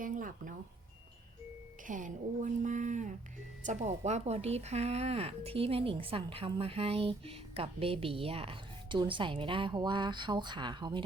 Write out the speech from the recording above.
กล้งหลับเนาะ แขนอ้วนมาก จะบอกว่า body ผ้าที่แม่หนิงสั่งทำมาให้กับ baby อ่ะ จูนใส่ไม่ได้เพราะว่าเข้าขาเขาไม่